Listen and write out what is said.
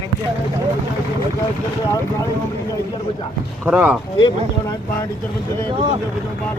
ખરા. એ 55, 60, 65, 70, 75, 75, 55, 5.